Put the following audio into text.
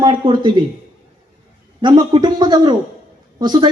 ಮಾಡಿಕೊಡ್ತೀವಿ. ನಮ್ಮ ಕುಟುಂಬದವರು. ವಸುದೈವ.